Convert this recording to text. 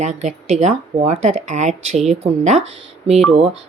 గట్టిగా water add చేయకుండా మీరు.